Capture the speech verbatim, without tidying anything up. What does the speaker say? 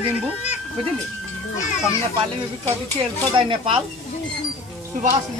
लिम्बू, बुझली। हम नेपाली में भी कह दै छियै एल्सो दाइ नेपाल, सुभाष।